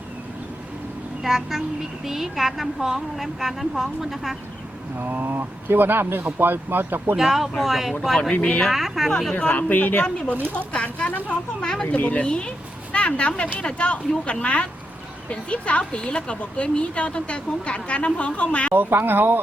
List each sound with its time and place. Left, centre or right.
1.2 s a woman's voice: centre
4.9 s speech: right
7.2 s a woman's voice: centre
8.3 s speech: left
8.7 s a woman's voice: centre
9.3 s speech: left
11.3 s speech: centre
18.7 s speech: right